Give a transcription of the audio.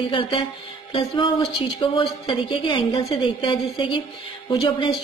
करता है, प्लस में वो उस चीज को वो इस तरीके के एंगल से देखता है जिससे कि वो जो अपने।